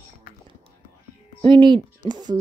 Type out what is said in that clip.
We need food.